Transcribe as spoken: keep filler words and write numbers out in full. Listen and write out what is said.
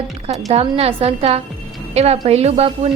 ધામના સંતા એવા ભૈલુ બાપુ.